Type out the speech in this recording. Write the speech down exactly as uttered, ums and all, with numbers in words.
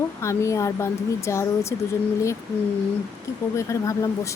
আমি আর বান্ধবী যা রয়েছে দুজন মিলে কী করবো এখানে ভাবলাম বসে।